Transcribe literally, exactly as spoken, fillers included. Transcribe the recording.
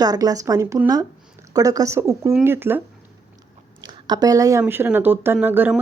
चार ग्लास पाणी पुन्हा कडक असं उकळून घेतलं. आपल्याला या मिश्रणात ओतताना गरम.